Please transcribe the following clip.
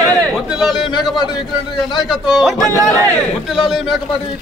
వర్ధిల్లాలి మేకపాటి విక్రమ్ రెడ్డి గారి నాయకత్వం. వర్ధిల్లాలి మేకపాటి.